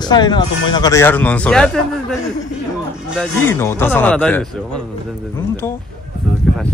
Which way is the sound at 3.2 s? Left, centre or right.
Centre.